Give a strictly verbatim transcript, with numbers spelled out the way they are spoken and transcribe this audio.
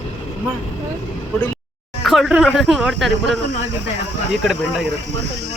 ಕೊಳ್ಳರು ನೋಡ್ದಂಗೆ ನೋಡ್ತಾರೆ ಇಬ್ರು. ಈ ಕಡೆ ಬೆಂಡಾಗಿರುತ್ತೆ.